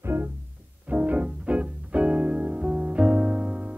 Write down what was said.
(no speech)